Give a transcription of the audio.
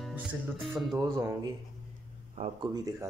उससे लुत्फ़अंदोज़ होंगे। आपको भी दिखा।